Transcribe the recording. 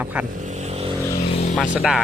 คันมาสด้า